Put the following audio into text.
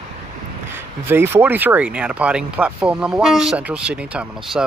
V43 now departing platform number 1, Central Sydney Terminal Service.